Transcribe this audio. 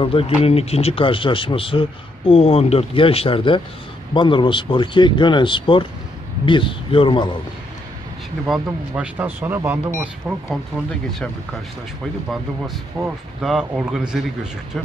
Günün ikinci karşılaşması U14 gençlerde Bandırmaspor 2, Gönenspor 1 yorum alalım. Şimdi baştan sona Bandırmaspor'un kontrolünde geçen bir karşılaşmaydı. Bandırmaspor daha organizeli gözüktü.